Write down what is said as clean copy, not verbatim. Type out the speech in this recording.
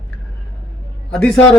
அதிசார.